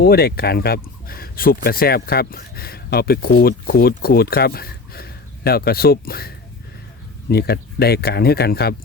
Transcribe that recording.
ได้การครับ ซุปกระแซบครับ เอาไปขูดขูดขูดครับ แล้วก็ซุป นี่ก็ได้การให้กันครับ